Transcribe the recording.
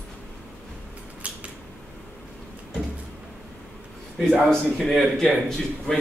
Here's Alison Kinnaird again. She's